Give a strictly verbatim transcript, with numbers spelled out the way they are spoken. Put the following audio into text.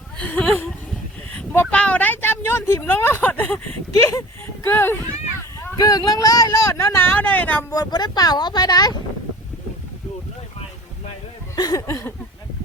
บ่เป่าได้จำโยนถิ่มลงโลด กี้กึ่ง กึ่งลงเลยโลดหนาวๆเลยนะบ่บ่ได้เป่าเอาไปได้ ดูดเลยไม่ดูดไม่เลย.